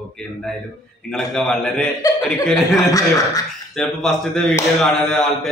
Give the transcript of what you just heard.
Okay, എന്തായാലും നിങ്ങളൊക്കെ വളരെ ഒരിക്കലും ചിലപ്പോ ഫസ്റ്റത്തെ വീഡിയോ കാണാതെ ആൾക്കാർ.